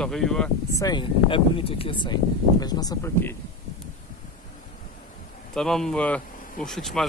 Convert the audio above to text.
Rio, sim, é bonito aqui assim, mas não sei porquê. Está mesmo os sítios mais.